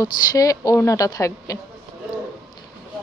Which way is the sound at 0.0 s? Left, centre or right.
Left.